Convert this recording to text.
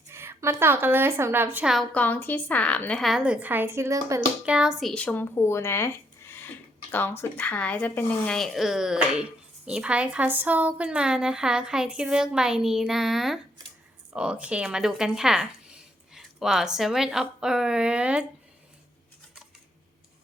มาต่อกันเลยสำหรับชาวกองที่ 3 นะคะ หรือใครที่เลือกเป็นลูกแก้วสีชมพูนะ กองสุดท้ายจะเป็นยังไงเอ่ย มีไพ่ Castle ขึ้นมานะคะ ใครที่เลือกใบนี้นะ โอเค มาดูกันค่ะ ว้าว Seven of Earth.